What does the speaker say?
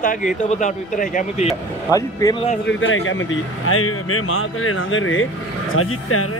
හිතවතාට විතරයි කැමති. සජිත් ප්‍රේමදාසට විතරයි කැමති. අය මේ මාතලේ නගරේ සජිත් ඇර.